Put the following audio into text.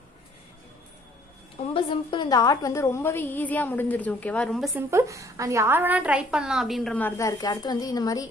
ரொம்ப சிம்பிள். இந்த ஆர்ட் வந்து ரொம்பவே ஈஸியாக முடிஞ்சிருச்சு, ஓகேவா? ரொம்ப சிம்பிள் அண்ட் யார் வேணால் ட்ரை பண்ணலாம் அப்படின்ற மாதிரி தான் இருக்குது. அடுத்து வந்து இந்த மாதிரி.